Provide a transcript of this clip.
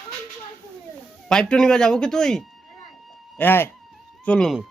পাইপটা নিবা যাবো কি তুই? হ্যাঁ, চল মুই।